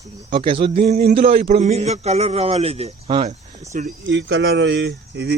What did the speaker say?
Okay, so ఇందులో ఇప్పుడు మీ ఇంకా కలర్ రావాలి ఇది. ఈ కలర్ ఇది.